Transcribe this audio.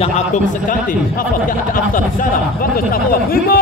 Agung Seganti, apakah ada Aftar di sana? Bagus Prabowo.